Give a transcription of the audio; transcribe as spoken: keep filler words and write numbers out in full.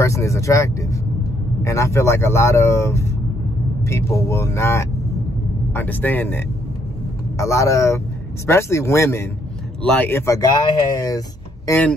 Person is attractive. And I feel like a lot of people will not understand that. A lot of, especially women, like if a guy has, and